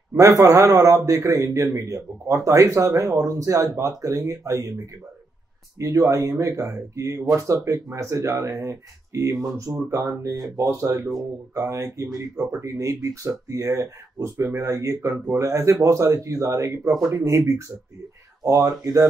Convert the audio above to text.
मैं फरहान और आप देख रहे हैं Indian media book, और ताहिर साहब हैं और उनसे आज बात करेंगे आईएमए के बारे में। ये जो आईएमए का है कि व्हाट्सएप पे एक मैसेज आ रहे हैं कि मंसूर खान ने बहुत सारे लोगों को कहा है कि मेरी प्रॉपर्टी नहीं बिक सकती है, उस पर मेरा ये कंट्रोल है, ऐसे बहुत सारे चीज़ आ रहे हैं कि प्रॉपर्टी नहीं बिक सकती है। और इधर।